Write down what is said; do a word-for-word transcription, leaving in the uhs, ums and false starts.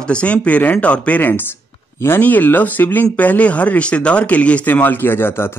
The same parent or parents, यानी ये लफ्ज सिबलिंग पहले हर रिश्तेदार के लिए इस्तेमाल किया जाता था।